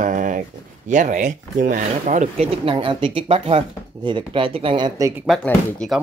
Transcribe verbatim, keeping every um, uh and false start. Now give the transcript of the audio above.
Giá rẻ nhưng mà nó có được cái chức năng anti kickback ha. Thì thực ra chức năng anti kickback này thì chỉ có.